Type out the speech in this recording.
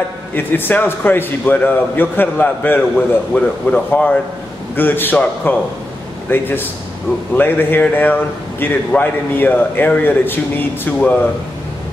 It sounds crazy, but you'll cut a lot better with a hard, good, sharp comb. They just lay the hair down, get it right in the area that you need to.